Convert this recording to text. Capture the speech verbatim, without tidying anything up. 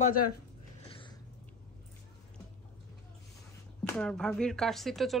বাজার। আর ভাবির কার সিটটা চলে।